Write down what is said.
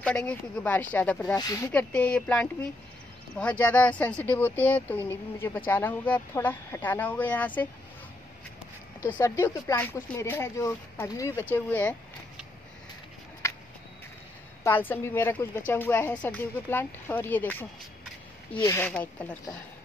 पड़ेंगे क्योंकि बारिश ज़्यादा बर्दाश्त नहीं करते हैं। ये प्लांट भी बहुत ज़्यादा सेंसिटिव होते हैं, तो इन्हें भी मुझे बचाना होगा, अब थोड़ा हटाना होगा यहाँ से। तो सर्दियों के प्लांट कुछ मेरे हैं जो अभी भी बचे हुए हैं। बालसम भी मेरा कुछ बचा हुआ है सर्दियों के प्लांट। और ये देखो, ये है वाइट कलर का।